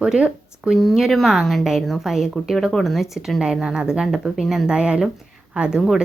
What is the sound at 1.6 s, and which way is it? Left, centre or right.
Speech, centre.